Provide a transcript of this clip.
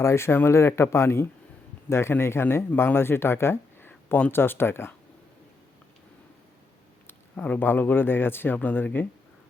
250 ml একটা পানি দেখেন এখানে বাংলাদেশি টাকায় 50 টাকা। আরও ভালো করে দেখাচ্ছি আপনাদেরকে।